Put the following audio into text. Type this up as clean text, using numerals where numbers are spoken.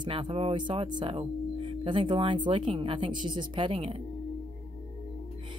Mouth. I've always thought so. But I think the lion's licking. I think she's just petting it.